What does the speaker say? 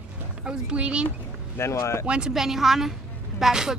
I was bleeding. Then what? Went to Benihana, backflip.